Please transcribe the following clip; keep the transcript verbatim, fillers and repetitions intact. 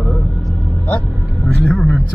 Hä? Du bist lieber mit dem